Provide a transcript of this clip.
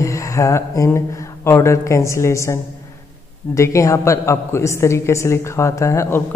है in order cancellation. देखिए यहाँ पर आपको इस तरीके से लिखा आता है और।